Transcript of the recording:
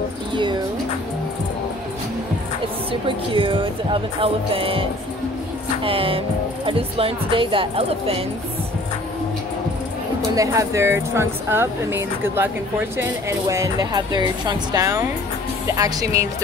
You. It's super cute. It's of an elephant. And I just learned today that elephants, when they have their trunks up, it means good luck and fortune. And when they have their trunks down, it actually means